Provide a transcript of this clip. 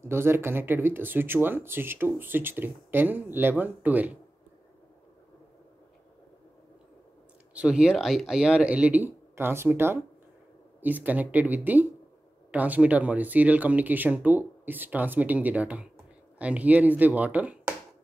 Those are connected with switch 1, switch 2, switch 3, 10, 11, 12. So here IR LED transmitter is connected with the transmitter module. Serial communication 2 is transmitting the data, and here is the water.